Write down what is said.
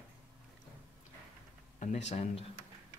And this end.